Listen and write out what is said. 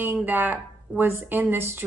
That was in this